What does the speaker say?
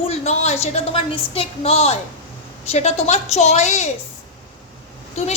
নয়, সেটা তোমার মিস্টেক নয়, সেটা তোমার চয়েস। তুমি।